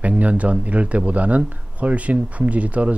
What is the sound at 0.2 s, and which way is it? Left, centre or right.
Speech, right.